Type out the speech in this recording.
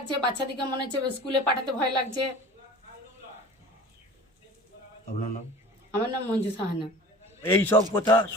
বাচ্চাদিকে মনে হচ্ছে স্কুলে পাঠাতে ভয় লাগছে। আপনার নাম? আমার নাম মঞ্জু সাহানা। এই সব কথা।